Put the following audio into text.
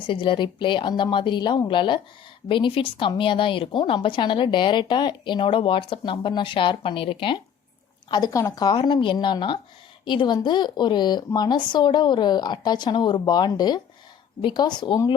மெசேஜில் ரிப்ளை அந்த மாதிரிலாம் உங்களால் பெனிஃபிட்ஸ் கம்மியாக தான் இருக்கும். நம்ம சேனலில் டைரெக்டாக என்னோடய வாட்ஸ்அப் நம்பர் நான் ஷேர் பண்ணியிருக்கேன். அதுக்கான காரணம் என்னன்னா, இது வந்து ஒரு மனசோட ஒரு அட்டாச்சான ஒரு பாண்டு. Because.